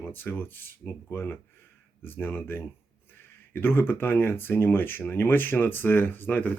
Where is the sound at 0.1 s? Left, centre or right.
Left.